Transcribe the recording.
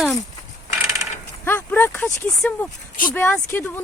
Hah, bırak kaç gitsin bu. Bu beyaz kedi.